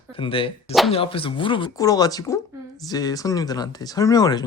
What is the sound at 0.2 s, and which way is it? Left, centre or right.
Speech, centre.